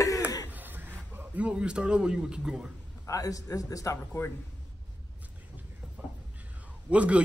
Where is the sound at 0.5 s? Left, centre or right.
Right.